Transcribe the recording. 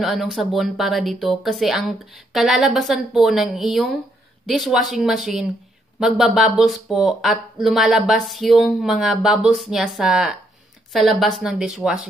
Anong sabon para dito kasi ang kalalabasan po ng iyong dishwashing machine, magbabubbles po at lumalabas yung mga bubbles niya sa labas ng dishwashing.